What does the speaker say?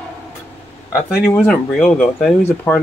I thought he wasn't real though. I thought he was a part